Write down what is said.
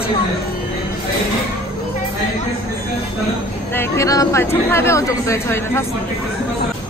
네, 계란 한 판에 1,800원 정도에 저희는 샀습니다.